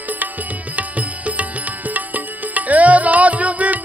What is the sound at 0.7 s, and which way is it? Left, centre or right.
Music, right.